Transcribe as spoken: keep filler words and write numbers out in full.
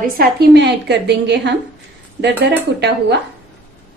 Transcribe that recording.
साथ ही में ऐड कर देंगे हम दरदरा कुटा हुआ।